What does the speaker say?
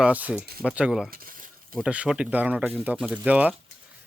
আছে বাচ্চাগুলা, ওটার সঠিক ধারণাটা কিন্তু আপনাদের দেওয়া।